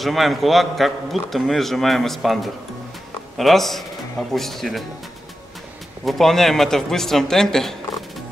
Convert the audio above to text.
Сжимаем кулак, как будто мы сжимаем эспандер. Раз, опустили. Выполняем это в быстром темпе.